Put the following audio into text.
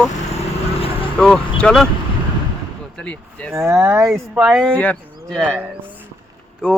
তো চলো। তো চলিয়ে। হ্যাঁ, স্প্রাইট। Cheers. তো।